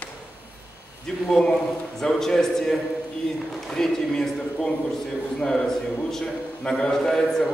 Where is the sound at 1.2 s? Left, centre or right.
Centre.